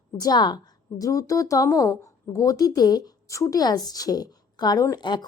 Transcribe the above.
যা দ্রুততম গতিতে ছুটে আসছে, কারণ এখন।